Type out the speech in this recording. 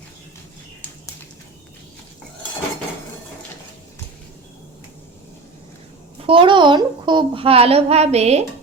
ফোড়ন খুব ভালোভাবে।